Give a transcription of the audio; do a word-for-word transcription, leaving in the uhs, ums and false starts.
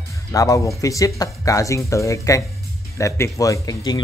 Đã bao gồm phí ship tất cả zin từ e canh. Đẹp tuyệt vời, canh zin.